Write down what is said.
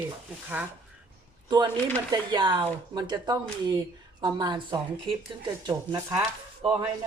นะคะ ตัวนี้มันจะยาวมันจะต้องมีประมาณ 2 คลิปถึงจะจบนะคะ ก็ให้